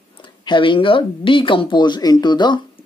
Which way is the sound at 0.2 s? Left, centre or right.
Left.